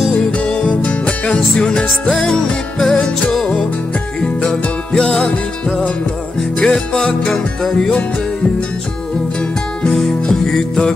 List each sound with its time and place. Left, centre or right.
0.1 s music: centre
4.2 s music: centre
9.9 s music: centre